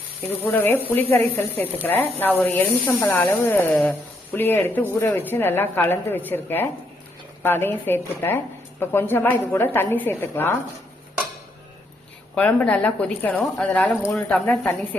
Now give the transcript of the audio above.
இது கூடவே புளிக்கரைசல் சேர்த்துக்கிறேன். நான் ஒரு எலுமிச்சம்பழம் அளவு புளியை எடுத்து ஊற வச்சு நல்லா கலந்து வச்சிருக்கேன். இப்போ அதையும் சேர்த்துட்டேன். இப்போ கொஞ்சமாக இது கூட தண்ணி சேர்த்துக்கலாம். குழம்பு நல்லா கொதிக்கணும், அதனால 3 டம்ளர் தண்ணி.